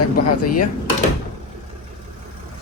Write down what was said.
Так багато є.